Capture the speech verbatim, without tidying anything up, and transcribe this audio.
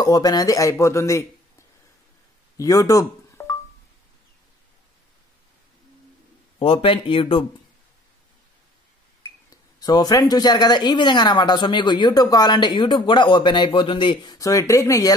Open అనేది అయిపోతుంది. YouTube open YouTube. So friend చూశారు కదా, ఈ విధంగా అనమాట. సో మీకు యూట్యూబ్ కావాలంటే యూట్యూబ్ కూడా ఓపెన్ అయిపోతుంది. సో ఈ ట్రిక్ ని